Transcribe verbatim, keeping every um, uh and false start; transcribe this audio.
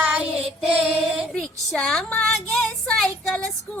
येते. रिक्षा मागे सायकल.